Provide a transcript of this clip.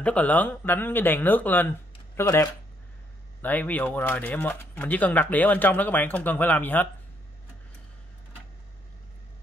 Rất là lớn, đánh cái đèn nước lên rất là đẹp. Đây ví dụ rồi đĩa mình chỉ cần đặt đĩa bên trong đó các bạn, không cần phải làm gì hết.